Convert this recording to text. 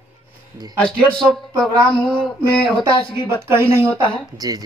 जी। Stage show programme में होता है कि बतकही नहीं होता है। जी।